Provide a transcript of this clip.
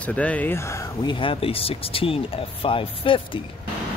Today we have a 16 F550.